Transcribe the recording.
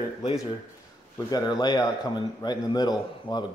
Laser, we've got our layout coming right in the middle. We'll have a